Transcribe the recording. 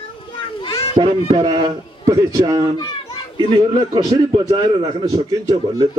परम्परा, पहिचान यिनीहरूलाई कसरी बचाएर राख्न सकिन्छ भन्ने।